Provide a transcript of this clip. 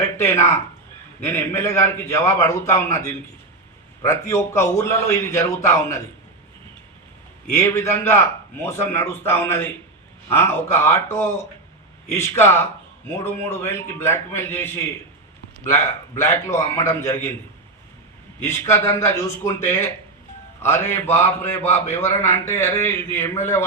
కరెక్టేనా? నేను ఎమ్మెల్యే గారికి జవాబు అడుగుతా ఉన్నా. దీనికి ప్రతి ఒక్క ఊర్లలో ఇది జరుగుతూ ఉన్నది. ఏ విధంగా మోసం నడుస్తూ ఉన్నది. ఒక ఆటో ఇసుక 3-3 వేలకి బ్లాక్మెయిల్ చేసి బ్లాక్లో అమ్మడం జరిగింది. ఇసుక దందా చూసుకుంటే అరే బాప్ రే బాప్, ఎవరైనా అంటే అరే ఇది ఎమ్మెల్యే.